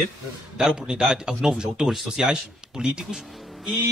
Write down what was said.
Dar oportunidade aos novos autores sociais, políticos e.